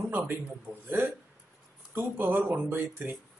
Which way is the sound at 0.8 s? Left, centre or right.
Right.